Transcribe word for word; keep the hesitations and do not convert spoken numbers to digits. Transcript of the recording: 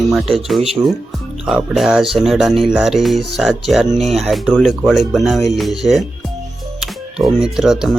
માટે જોઈશું. તો આપણે આ સનેડાની લારી સાત ચારની હાઇડ્રોલિકવાળી બનાવેલી છે. તો મિત્ર, તમે.